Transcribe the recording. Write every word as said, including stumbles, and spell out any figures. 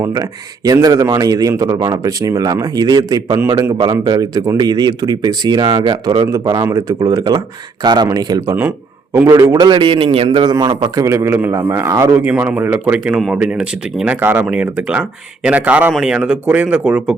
போன்ற எந்த விதமான இதயம் தொடர்பான பிரச்சனையும் இல்லாமல் இதயத்தை பன்மடங்கு பலம் பெற வைத்துக் கொண்டு இதய துடிப்பை சீராக தொடர்ந்து பராமரித்துக் கொள்வதற்கெல்லாம் காராமணி ஹெல்ப் பண்ணும். உங்களுடைய உடல் எடையை நீங்கள் எந்த விதமான பக்க விளைவுகளும் இல்லாமல் ஆரோக்கியமான முறையில் குறைக்கணும் அப்படின்னு நினச்சிட்டு இருக்கீங்கன்னா காராமணி எடுத்துக்கலாம். ஏன்னா காராமணியானது குறைந்த கொழுப்பு.